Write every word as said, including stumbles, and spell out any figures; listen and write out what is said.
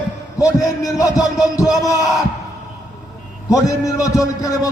কঠিন নির্বাচন বন্ধু আমার, কঠিন নির্বাচন কেন?